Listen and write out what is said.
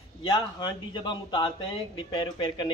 या हांडी जब हम उतारते हैं रिपेयर उपेयर करने।